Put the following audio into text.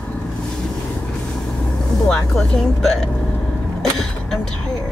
Black looking, but I'm tired.